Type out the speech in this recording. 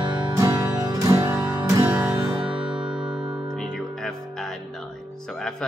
Then you do F add 9. So F